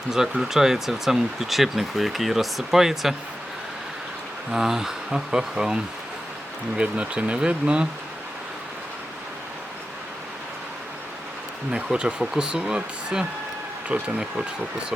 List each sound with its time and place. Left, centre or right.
0.1 s speech: centre
4.5 s speech: centre
11.7 s speech: centre
13.9 s speech: right